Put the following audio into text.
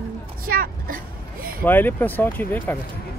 Tchau. Vai ali pro pessoal te ver, cara.